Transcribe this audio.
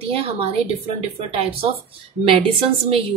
हैं हमारे different different types of medicines में।